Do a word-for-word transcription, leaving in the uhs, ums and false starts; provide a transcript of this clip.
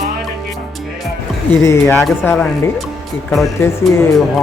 ఇది యాగశాల అండి. ఇక్కడ వచ్చేసి.